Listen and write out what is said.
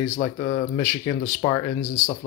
Like the Michigan, the Spartans and stuff.